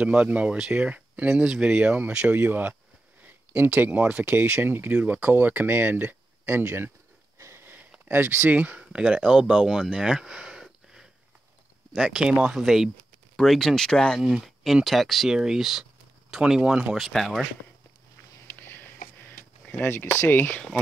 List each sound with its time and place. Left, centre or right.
0.0 s speech: centre
7.3 s sniff: right
8.1 s speech: right; by 9.8 s centre
9.9 s a sound: centre
11.9 s speech: centre
14.2 s speech: centre
16.9 s speech: centre
18.5 s sniff: left
19.8 s speech: left